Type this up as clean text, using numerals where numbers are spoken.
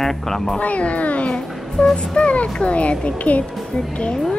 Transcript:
Eccola. そしたらこうやってくっつけます。